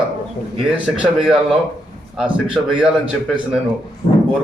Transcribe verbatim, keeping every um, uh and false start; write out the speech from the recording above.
ఏ శిక్ష వేయాలనో ఆ శిక్ష వేయాలని చెప్పేసి నేను కోరు.